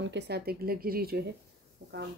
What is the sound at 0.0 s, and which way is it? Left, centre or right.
Speech, right.